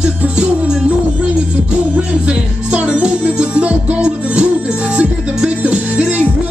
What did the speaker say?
Just pursuing a new ring and some cool rims and start a movement with no goal of improving. So you're the victim. It ain't real.